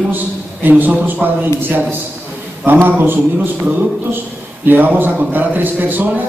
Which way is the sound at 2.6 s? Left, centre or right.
Right.